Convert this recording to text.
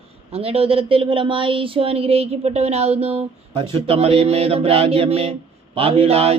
അങ്ങയുടെ ഉദരത്തിൻ ഫലമായി ഈശോ അനുഗ്രഹിക്കപ്പെട്ടവനാകുന്നു. പരിശുദ്ധ മറിയമേ തമ്പുരാന്റെ അമ്മേ, പാപികളായ